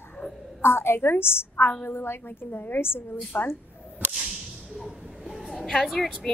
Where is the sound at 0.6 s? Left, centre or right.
Left.